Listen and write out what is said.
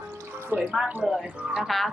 สวยมากเลยนะคะ